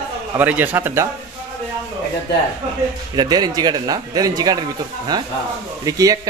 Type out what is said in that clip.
আবার এই যে সাতেরটা, এটা 1.5 ইঞ্চি কাঠের না? 1.5 ইঞ্চি কাঠের ভিতর। হ্যাঁ, এটা কি এক?